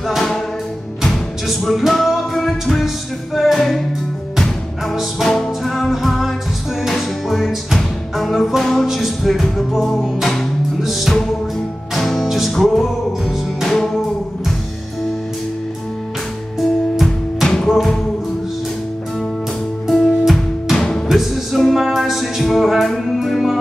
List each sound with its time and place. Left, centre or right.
1.5 s music: centre
5.2 s music: centre
12.5 s music: centre
16.9 s music: centre
19.9 s music: centre
20.7 s music: centre
21.1 s music: centre